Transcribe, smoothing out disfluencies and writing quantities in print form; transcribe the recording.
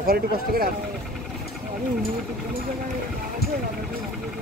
একটু কষ্ট করে।